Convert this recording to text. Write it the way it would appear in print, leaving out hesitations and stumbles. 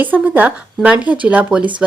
ಈ ಸಂಬಂಧ ಮಂಡ್ಯ ಜಿಲ್ಲಾ ಪೊಲೀಸ್.